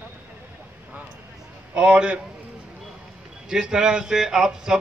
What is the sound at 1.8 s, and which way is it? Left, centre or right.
Speech, right.